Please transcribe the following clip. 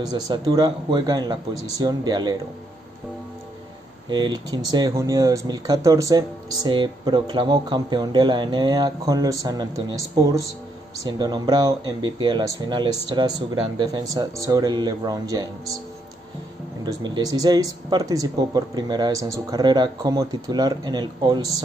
De estatura, juega en la posición de alero. El 15 de junio de 2014 se proclamó campeón de la NBA con los San Antonio Spurs, siendo nombrado MVP de las finales tras su gran defensa sobre LeBron James. En 2016 participó por primera vez en su carrera como titular en el All-Star.